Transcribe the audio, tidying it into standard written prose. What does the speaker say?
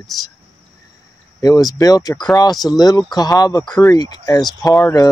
It was built across the Little Cahawba Creek as part